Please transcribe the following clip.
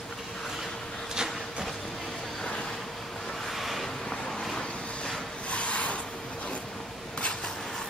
(no speech)